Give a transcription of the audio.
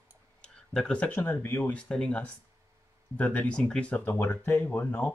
The cross-sectional view is telling us that there is increase of the water table, no?